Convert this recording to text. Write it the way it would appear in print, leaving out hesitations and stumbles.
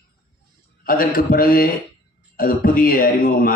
அதற்கு பிறகு அது புதிய அறிமுகமாக.